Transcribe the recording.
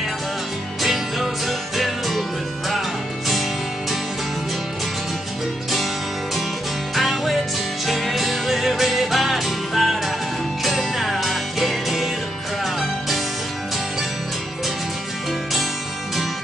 And the windows are filled with frost. I went to jail, everybody thought I could not get it across.